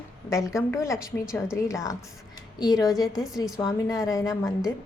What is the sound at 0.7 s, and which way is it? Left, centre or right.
A woman's voice, centre.